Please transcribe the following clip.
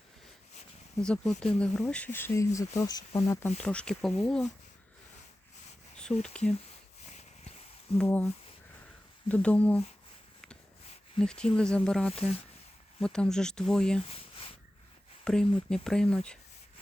Заплатили гроші ще й за те, щоб вона там трошки побула сутки, бо додому не хотіли забирати, бо там же ж двоє, приймуть, не приймуть.